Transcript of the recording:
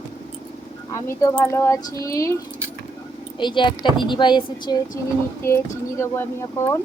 আমি তো ভালো আছি। এই যে একটা দিদিভাই এসেছে চিনি নিতে, চিনি দেবো আমি এখন।